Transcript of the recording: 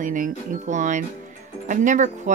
Inkline. I've never quite